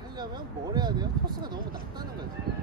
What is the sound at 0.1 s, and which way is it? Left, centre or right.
Speech, centre.